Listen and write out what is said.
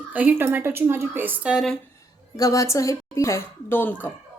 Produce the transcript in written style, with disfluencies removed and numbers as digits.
तर ही टोमॅटोची माझी पेस्ट तयार आहे. गव्हाचं हे पीठ आहे 2 कप.